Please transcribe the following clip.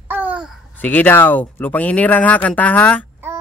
Oh. Sige daw, Lupang Hinirang ha, kanta ha.